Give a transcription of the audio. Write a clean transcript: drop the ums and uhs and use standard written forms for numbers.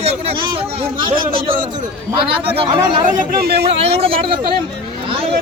అన్న నర చెప్పినాం మేము కూడా, ఆయన కూడా మాట చెప్తలేం.